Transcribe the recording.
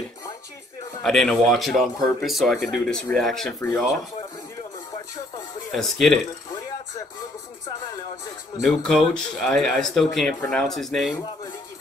I didn't watch it on purpose so I could do this reaction for y'all. Let's get it. New coach, I still can't pronounce his name.